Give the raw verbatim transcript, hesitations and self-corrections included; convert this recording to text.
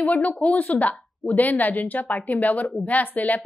निवडणूक होऊन सुद्धा उदयनराजेंच्या पाठिंब्यावर उभ्या असलेल्या.